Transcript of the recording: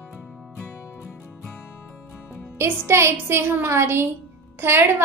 इस टाइप से हमारी थर्ड।